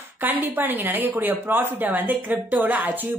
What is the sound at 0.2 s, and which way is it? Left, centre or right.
Speech, right.